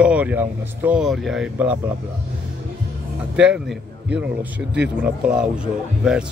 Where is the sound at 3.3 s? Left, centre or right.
Centre.